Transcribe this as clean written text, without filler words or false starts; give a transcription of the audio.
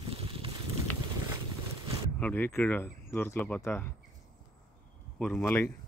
அப்படியே கீழே தூரத்தில் பார்த்தா ஒரு மலை.